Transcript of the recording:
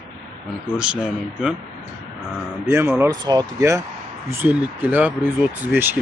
Mana ko'rishlar mumkin. Bemalol soatiga 150 kilo, 135 kilo.